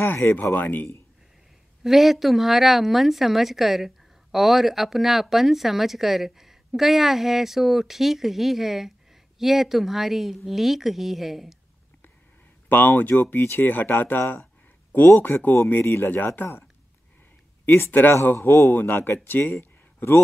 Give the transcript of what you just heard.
है भवानी। वह तुम्हारा मन समझकर और अपनापन समझकर गया है सो ठीक ही है, यह तुम्हारी लीक ही है। पांव जो पीछे हटाता, कोख को मेरी लजाता। इस तरह हो ना कच्चे, रो।